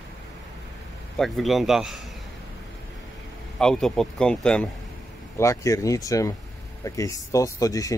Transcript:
Tak wygląda auto pod kątem lakierniczym, jakieś 100-110